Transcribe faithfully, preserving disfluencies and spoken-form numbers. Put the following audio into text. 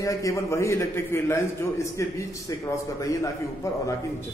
है केवल वही electric field lines जो इसके बीच से क्रॉस कर रही है, ना कि ऊपर और ना कि नीचे।